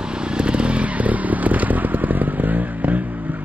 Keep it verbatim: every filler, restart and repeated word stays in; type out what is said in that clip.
(no speech)